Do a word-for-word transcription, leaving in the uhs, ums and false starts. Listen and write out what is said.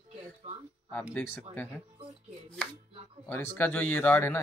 आप देख सकते हैं। और इसका जो ये राड है ना।